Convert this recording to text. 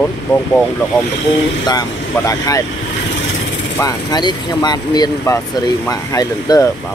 បងបងលោកអ៊ំលោកពូតាមបណ្ដាខេត្តបាទថ្ងៃនេះខ្ញុំបាទមានបាទស៊េរីម៉ាក Highlander បាទ។